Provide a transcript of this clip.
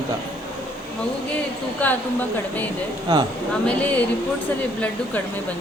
ಮಗುಗೆ ತೂಕ ತುಂಬ ಕಡಿಮೆ ಇದೆ. ಆಮೇಲೆ ರಿಪೋರ್ಟ್ಸಲ್ಲಿ ಬ್ಲಡ್ಡು ಕಡಿಮೆ ಬಂದಿದೆ.